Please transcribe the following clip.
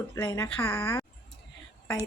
เลยนะคะ ไป